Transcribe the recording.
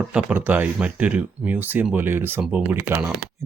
തൊട്ടപ്പുറത്തായി മറ്റൊരു മ്യൂസിയം പോലെ ഒരു സംഭവം കൂടി കാണാം.